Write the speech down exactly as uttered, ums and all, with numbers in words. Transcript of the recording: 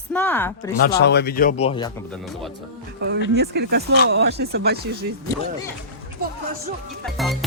Весна прийшла. Начало відеоблогу, як воно буде називатися? Несколько слов о вашей собачьей жизни. Покажу і така.